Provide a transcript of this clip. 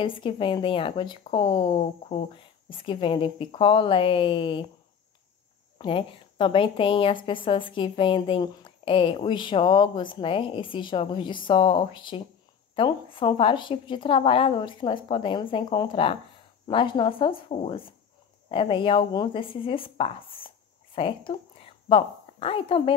Aqueles que vendem água de coco, os que vendem picolé, né? Também tem as pessoas que vendem os jogos, né? Esses jogos de sorte. Então, são vários tipos de trabalhadores que nós podemos encontrar nas nossas ruas, né? E alguns desses espaços, certo? Bom, aí também